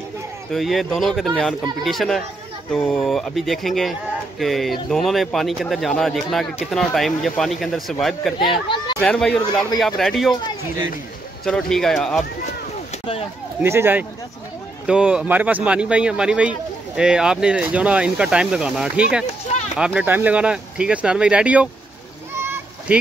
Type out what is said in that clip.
तो ये दोनों के दरमियान कंपटीशन है। तो अभी देखेंगे कि दोनों ने पानी के अंदर जाना, देखना कि कितना टाइम ये पानी के अंदर सर्वाइव करते हैं। हुसैन भाई और बिलाल भाई, आप रेडी हो? जी रेडी। चलो ठीक है, आप नीचे जाएं। तो हमारे पास मानी भाई हैं। मानी भाई, आपने जो ना इनका टाइम लगाना, ठीक है? आपने टाइम लगाना, ठीक है। हुसैन भाई रेडी हो? ठीक।